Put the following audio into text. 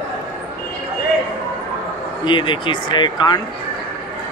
ये देखिए श्रेयकांड।